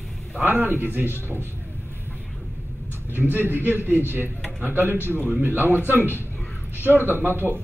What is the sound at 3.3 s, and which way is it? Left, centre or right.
A man's voice, right.